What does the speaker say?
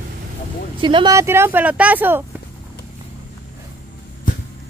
Si no me va a tirar un pelotazo.